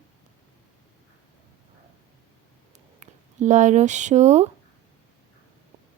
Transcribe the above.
লয় রস্যু।